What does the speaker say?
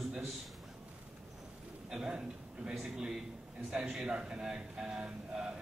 This event to basically instantiate our connect and